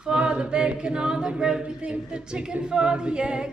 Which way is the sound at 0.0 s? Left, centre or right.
Right.